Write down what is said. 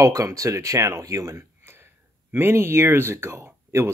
Welcome to the channel, human. Many years ago, it was